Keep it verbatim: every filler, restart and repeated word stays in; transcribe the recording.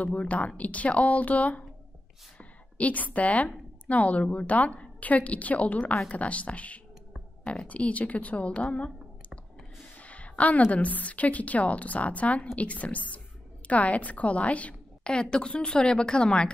Buradan iki oldu. X de ne olur buradan? Kök iki olur arkadaşlar. Evet, iyice kötü oldu ama anladınız. Kök iki oldu zaten x'imiz. Gayet kolay. Evet, dokuzuncu soruya bakalım arkadaşlar.